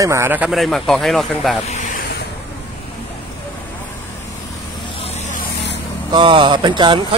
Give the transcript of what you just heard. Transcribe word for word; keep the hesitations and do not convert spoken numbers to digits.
หมานะครับไม่ได้มากองให้นอกเครื่องแบบ ก็เป็นการ